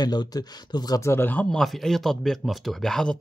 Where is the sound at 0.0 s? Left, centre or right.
Left.